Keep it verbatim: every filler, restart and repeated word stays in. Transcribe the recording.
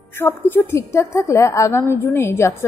সবকিছু ঠিকঠাক থাকলে আগামী জুনেই যাত্রা।